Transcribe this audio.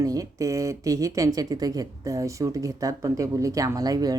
तेही त्यांच्या तिथं शूट घेतात, पण ते बोलले की आम्हालाही वेळ.